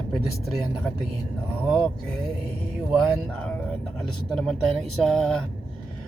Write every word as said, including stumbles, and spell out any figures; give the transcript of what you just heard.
Pedestrian nakatingin. Okay, one. Uh, nakalusot na naman tayo ng isa.